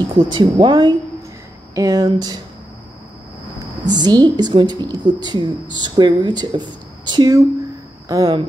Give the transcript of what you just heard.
Equal to y, and z is going to be equal to square root of 2.